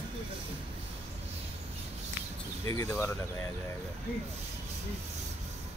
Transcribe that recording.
झूले के द्वारा लगाया जाएगा।